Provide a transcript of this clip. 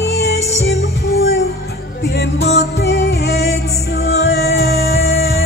的心花便无地找。